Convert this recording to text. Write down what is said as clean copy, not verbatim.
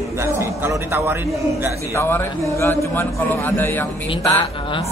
Enggak sih. Kalau ditawarin enggak sih. Ditawarin enggak, cuman kalau ada yang minta.